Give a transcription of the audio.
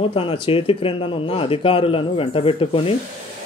తన చేతి క్రిందనున్న అధికారులను వెంటబెట్టుకొని.